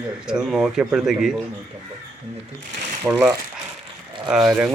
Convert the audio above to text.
ചെന്ന് നോക്കിയപ്പോഴത്തേക്ക് ഉള്ള.